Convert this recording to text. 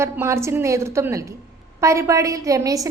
മാർച്ചിന് നേതൃത്വം നൽകി. പരിപാടിയിൽ രമേശൻ.